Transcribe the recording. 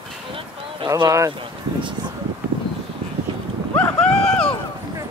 Come on.